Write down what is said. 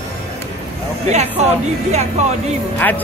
Okay, You got called Diva. You got called Diva.